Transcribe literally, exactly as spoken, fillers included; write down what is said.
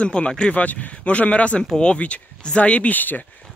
Ponagrywać, możemy razem połowić. Zajebiście.